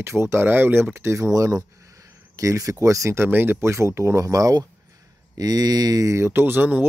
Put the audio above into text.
Voltará. Eu lembro que teve um ano que ele ficou assim também, depois voltou ao normal. E eu estou usando um